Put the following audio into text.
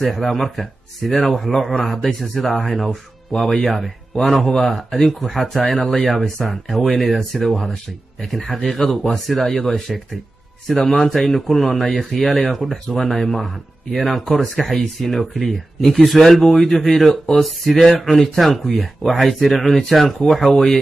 Seexdaa marka sideena wax loo cunaa haddaysan sidaa ahayn hawshu? Waaba yaabe, waana hubaa adinku xataa inaad la yaabaysaan haweenaydan siday u hadashay, laakiin xaqiiqadu waa sida iyadu ay sheegtay. Sida maanta aynu ku noolnahay iyo khiyaaligaan ku dhex sugannahay ma ahan, iyo inaan kor iska xayeysiino oo keliya. Ninkii su-aal buu weydi, wuxuu yidhi: "Oo sidee cunitaanku yahay?" Waxay tidhi: "Cunitaanku waxa weeye."